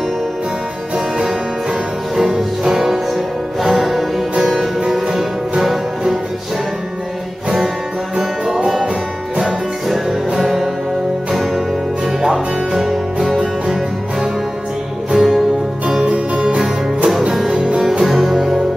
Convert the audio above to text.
โชคชะตาดี ฉันได้เกิดมาพบกับเธอ G dog G.